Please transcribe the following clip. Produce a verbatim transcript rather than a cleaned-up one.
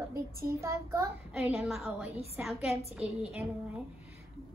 What big teeth I've got? Oh, no matter what you say, I'm going to eat you anyway.